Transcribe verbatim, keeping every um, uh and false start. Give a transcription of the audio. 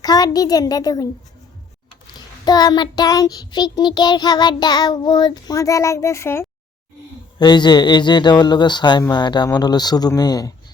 খাবার ডিজাইনটা দেখুন। তো আমার টাইম পিকনিকের খাবারটা বহুত মজা লাগতেছে। এই যে এই যে এটা হলো গিয়ে সাইমা, এটা আমার হলো ছোট মেয়ে।